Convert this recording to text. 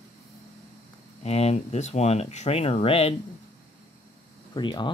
And this one, Trainer Red. Pretty awesome.